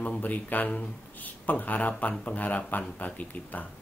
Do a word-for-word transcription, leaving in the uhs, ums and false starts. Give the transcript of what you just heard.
Memberikan pengharapan-pengharapan bagi kita.